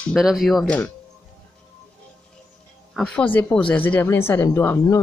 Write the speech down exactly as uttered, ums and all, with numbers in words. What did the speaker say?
Better view of them. At first they possess the devil inside them don't have no.